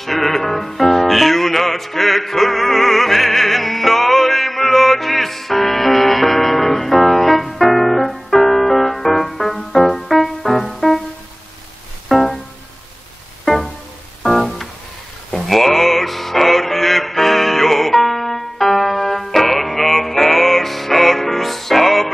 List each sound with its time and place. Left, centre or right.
0.0 s music: centre
12.1 s music: centre
14.2 s music: centre